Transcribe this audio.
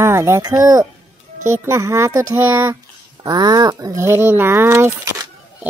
देखो कितना हाथ उठाया, वाह, वेरी नाइस।